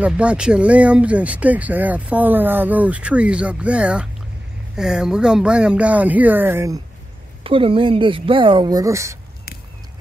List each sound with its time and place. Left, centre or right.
0.0 s speech: centre
7.4 s speech: right